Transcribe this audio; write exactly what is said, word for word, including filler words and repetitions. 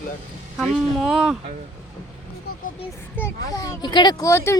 అమ్మో, ఇక్కడ కోతు.